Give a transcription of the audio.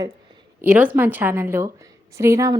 ఈరోజు మన ఛానల్లో శ్రీరామ.